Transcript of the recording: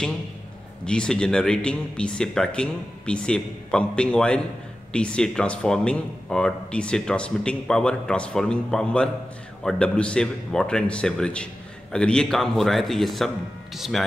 जी से generating, P से packing, P से pumping oil, T से ट्रांसफॉर्मिंग और टी से transmitting power, transforming power और डब्ल्यू से water and sewerage. अगर ये काम हो रहा है तो ये सब किस में?